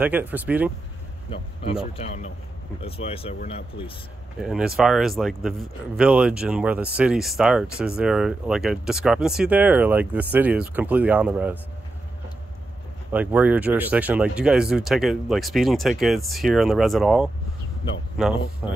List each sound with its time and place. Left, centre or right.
0.0 s speech: centre
1.3 s a man's voice: left
4.4 s speech: centre
13.1 s speech: centre